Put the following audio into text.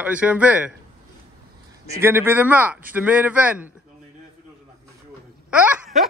What it's going to be? It's going to be the match, the main event. Only half a dozen, I can assure you.